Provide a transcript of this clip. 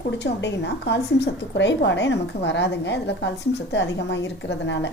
குடித்தோம் அப்படின்னா கால்சியம் சத்து குறைபாடே நமக்கு வராதுங்க. இதில் கால்சியம் சத்து அதிகமாக இருக்கிறதுனால.